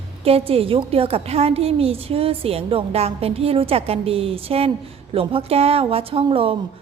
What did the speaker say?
เกจิยุคเดียวกับท่านที่มีชื่อเสียงโด่งดังเป็นที่รู้จักกันดี เช่น หลวงพ่อแก้ววัดช่องลม